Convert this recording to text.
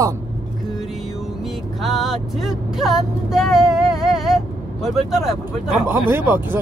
그리움이 가득한데. 벌벌 떨어요, 벌벌 떨어. 한번 해봐, 기사.